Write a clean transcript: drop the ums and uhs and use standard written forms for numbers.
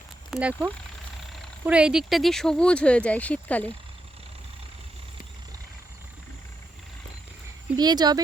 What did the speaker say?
দেখো পুরো এই দিকটা দিয়ে সবুজ হয়ে যায় শীতকালে। বিয়ে যবে।